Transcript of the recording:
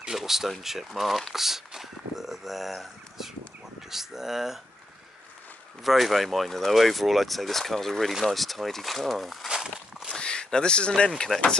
Little stone chip marks that are there. There's one just there. Very, very minor though. Overall, I'd say this car's a really nice, tidy car. Now this is an N-Connecta.